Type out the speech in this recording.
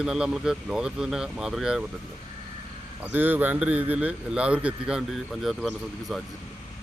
നല്ല നമ്മൾക്ക് ലോകത്ത് തന്നെ മാതൃകയായ പദ്ധതിയാണ്. അത് വേണ്ട രീതിയിൽ എല്ലാവർക്കും എത്തിക്കാൻ വേണ്ടി പഞ്ചായത്ത് ഭരണസമിതിക്ക് സാധിച്ചിട്ടുണ്ട്.